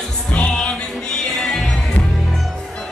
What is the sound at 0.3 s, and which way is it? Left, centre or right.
Music, left.